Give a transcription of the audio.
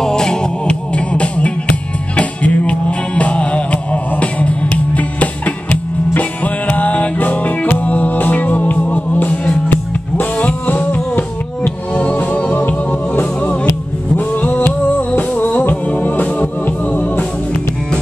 You warm my heart when I grow cold. Whoa, whoa, whoa.